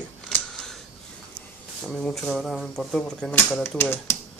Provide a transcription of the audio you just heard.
A mí mucho la verdad no me importó porque nunca la tuve.